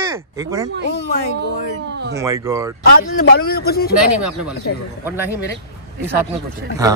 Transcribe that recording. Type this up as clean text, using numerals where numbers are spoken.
एक minute. Oh my God. Oh my God. आपने बालों में तो कुछ नहीं? नहीं, मैं अपने बालों से नहीं और ना ही मेरे इस हाथ में कुछ है।